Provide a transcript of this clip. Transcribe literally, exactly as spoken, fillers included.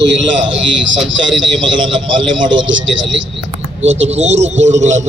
ಎಲ್ಲ ಈ ಸಂಚಾರಿ ನಿಯಮಗಳನ್ನು ಪಾಲನೆ ಮಾಡುವ ದೃಷ್ಟಿನಲ್ಲಿ ಇವತ್ತು ನೂರು ಬೋರ್ಡ್ಗಳನ್ನು.